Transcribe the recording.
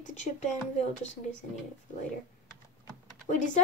The chipped anvil just in case I need it for later. Wait, is that?